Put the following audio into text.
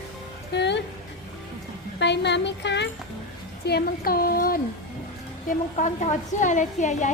ฮะ ไปมาไหมคะ เสียมังกร เสียมังกรถอดเสื้อเลยเสียใหญ่